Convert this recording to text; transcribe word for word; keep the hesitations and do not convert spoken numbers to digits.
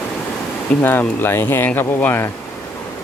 น้ำไหลแห้งครับเพราะว่า